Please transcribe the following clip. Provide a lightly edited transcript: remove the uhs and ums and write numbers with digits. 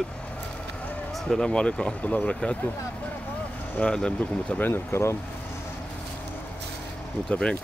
السلام عليكم ورحمة الله وبركاته. أهلا بكم متابعينا الكرام، متابعين.